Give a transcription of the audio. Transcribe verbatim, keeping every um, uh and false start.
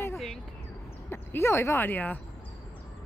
Jaj, várjál!